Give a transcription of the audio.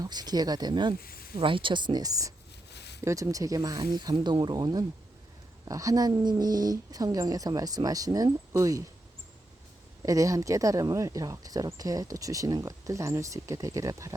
혹시 기회가 되면 righteousness, 요즘 제게 많이 감동으로 오는 하나님이 성경에서 말씀하시는 의에 대한 깨달음을 이렇게 저렇게 또 주시는 것들 나눌 수 있게 되기를 바랍니다.